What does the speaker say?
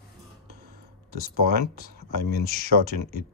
This point, I mean shorting it.